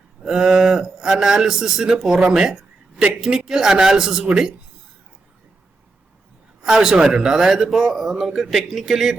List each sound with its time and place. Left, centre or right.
0.2 s speech: centre
6.6 s speech: centre